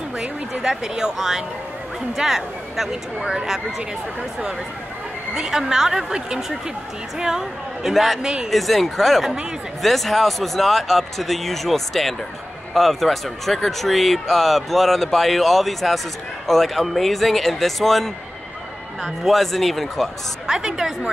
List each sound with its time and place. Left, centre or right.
0.2 s speech: centre
7.2 s speech: centre
7.9 s speech: centre
8.2 s speech: centre
8.5 s speech: centre
19.2 s speech: centre
20.4 s speech: centre